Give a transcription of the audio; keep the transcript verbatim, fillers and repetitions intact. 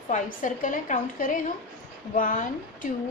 Five circle है, count करें हम, वन टू।